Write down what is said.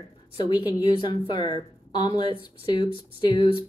So we can use them for omelets, soups, stews.